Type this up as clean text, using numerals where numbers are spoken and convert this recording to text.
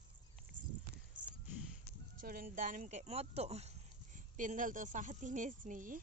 చూడండి దానిమ్మకాయ మొత్తం పిందెలతో సహా తినేసినాయి.